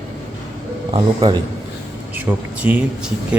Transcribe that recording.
আলু কারি, সবজি, চিকেন।